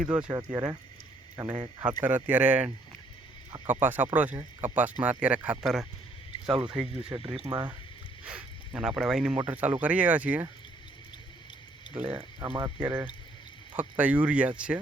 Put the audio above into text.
લીધો છે અત્યારે અને ખાતર અત્યારે આ કપાસ આપણો છે, કપાસમાં અત્યારે ખાતર ચાલુ થઈ ગયું છે ડ્રીપમાં અને આપણે વાઈની મોટર ચાલુ કરી રહ્યા છીએ. એટલે આમાં અત્યારે ફક્ત યુરિયા જ છે.